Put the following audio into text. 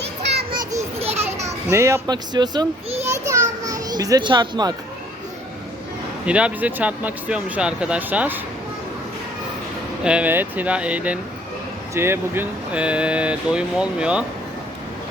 Ne yapmak istiyorsun? Bize çarpmak. Hira bize çarpmak istiyormuş arkadaşlar. Evet, Hira eğlenceye bugün doyum olmuyor.